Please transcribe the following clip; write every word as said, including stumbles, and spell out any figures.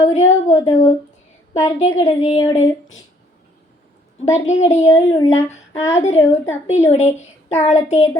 ഗൗരവബോധവും ഭരണഘടനയോട് ഭരണഘടനയോടുള്ള ആദരവും നമ്മിലൂടെ നാളത്തെ.